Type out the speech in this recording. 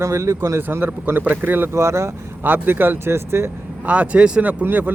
వెళ్ళి కొన్ని ప్రక్రియల ద్వారా ఆబ్దికాలు చేస్తే ఆ చేసిన పుణ్య.